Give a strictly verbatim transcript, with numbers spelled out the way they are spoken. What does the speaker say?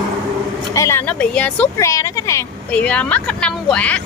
Đây là nó bị xúc ra đó khách hàng, bị mất hết năm quả.